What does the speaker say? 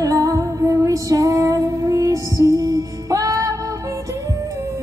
Love that we share, that we see. What will we do?